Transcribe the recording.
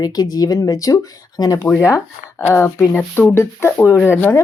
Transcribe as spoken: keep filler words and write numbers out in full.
പുഴയ്ക്ക് ജീവൻ വെച്ചു. അങ്ങനെ പുഴ പിന്നെ തുടുത്ത് ഒഴുകുക എന്ന് പറഞ്ഞാൽ.